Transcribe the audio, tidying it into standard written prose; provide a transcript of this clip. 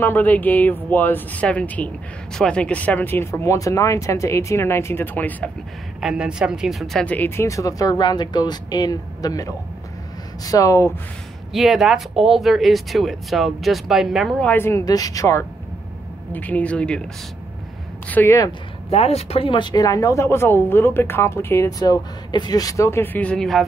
Number they gave was 17. So I think it's 17 from 1 to 9, 10 to 18, or 19 to 27. And then 17 is from 10 to 18, so the third round it goes in the middle. So yeah, that's all there is to it. So just by memorizing this chart, you can easily do this. So yeah, that is pretty much it. I know that was a little bit complicated, so if you're still confused and you have